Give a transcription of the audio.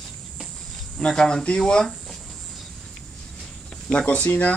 Una cama antigua. La cocina.